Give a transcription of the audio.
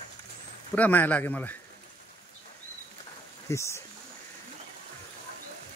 पुरा माया लाग्यो मलाई। इस।